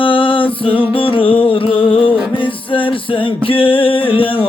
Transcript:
Nasıl dururum, istersen köle.